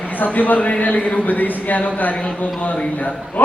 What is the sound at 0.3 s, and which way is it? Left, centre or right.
Speech, left.